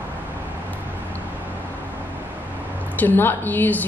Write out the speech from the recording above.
Do not use